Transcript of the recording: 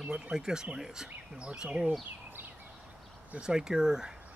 But like this one is, you know, it's a whole, it's like your